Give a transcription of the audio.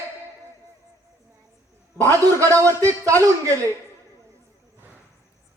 बहादूरगडावरती चालून गेले.